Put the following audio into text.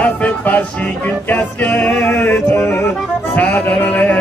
Ça fait pas chic une casquette, ça donne l'air.